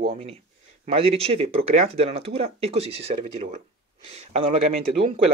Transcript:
Uomini, ma li riceve procreati dalla natura e così si serve di loro. Analogamente dunque la